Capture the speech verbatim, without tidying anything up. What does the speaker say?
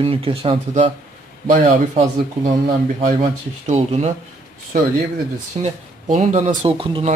Günlük yaşantıda bayağı bir fazla kullanılan bir hayvan çeşidi olduğunu söyleyebiliriz. Şimdi onun da nasıl okunduğunu.